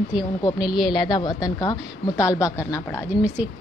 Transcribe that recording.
थे, उनको अपने लिए अलहदा वतन का मुतालबा करना पड़ा, जिनमें से।